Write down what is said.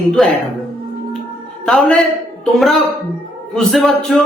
কিন্তু অ্যাড হবে। তাহলে তোমরা বুঝতে পারছো।